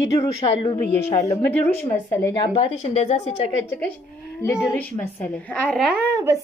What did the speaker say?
ይድሩሻሉ ብዬሻለሁ። ምድሩሽ መሰለኝ አባትሽ እንደዛ ሲጨቀጭቅሽ ልድርሽ መሰለኝ። ኧረ።